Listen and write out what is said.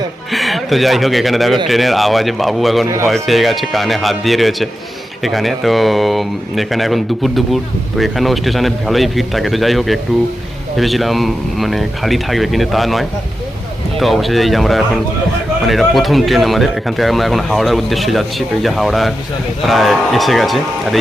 তো যাই হোক, এখানে দেখো ট্রেনের আওয়াজে বাবু এখন ভয় পেয়ে গেছে, কানে হাত দিয়ে রয়েছে এখানে। তো এখানে এখন দুপুর দুপুর, তো এখানেও স্টেশনে ভালোই ভিড় থাকে। তো যাই হোক, একটু ভেবেছিলাম মানে খালি থাকবে, কিন্তু তা নয়। তো অবশেষে এই যে আমরা এখন মানে এটা প্রথম ট্রেন আমাদের, এখান থেকে আমরা এখন হাওড়ার উদ্দেশ্যে যাচ্ছি। তো এই যে হাওড়া প্রায় এসে গেছে, আর।